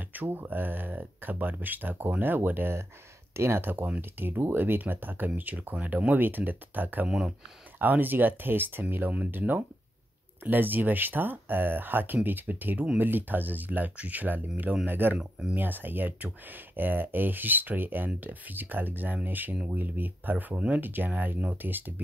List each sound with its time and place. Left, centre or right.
0.1 s speech: right
3.3 s speech: right
7.1 s speech: centre
7.8 s speech: right
10.4 s speech: right